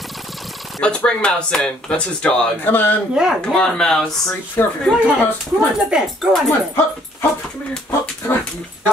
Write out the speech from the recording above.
Let's bring Mouse in. That's his dog. Come on. Yeah, come on, Mouse. Come on, Mouse. Go on the bed. Go on the bed. Hop, hop, come here. Hop, come on.